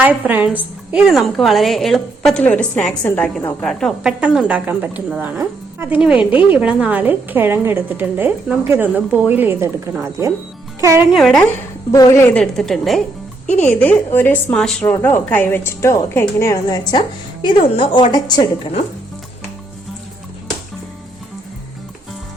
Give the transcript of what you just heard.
Hi friends, ഇത് നമുക്ക് വളരെ എളുപ്പത്തിലൊരു സ്നാക്സ് ഉണ്ടാക്കി നോക്കാം കേട്ടോ. പെട്ടെന്ന് ഉണ്ടാക്കാൻ പറ്റുന്നതാണ്. അതിനുവേണ്ടി ഇവിടെ 4 കിഴങ്ങ് എടുത്തിട്ടുണ്ട്. നമുക്കിതൊന്ന് ബോയിൽ ചെയ്തെടുക്കണം. ആദ്യം കിഴങ്ങ് ഇവിടെ ബോയിൽ ചെയ്തെടുത്തിട്ടുണ്ട്. ഇനി ഇത് ഒരു സ്മാഷറോടോ കൈവച്ചിട്ടോ ഒക്കെ എങ്ങനെയാണെന്ന് വെച്ചാൽ ഇതൊന്ന് ഉടച്ചെടുക്കണം.